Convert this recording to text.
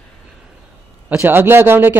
अच्छा, अगला अकाउंट है।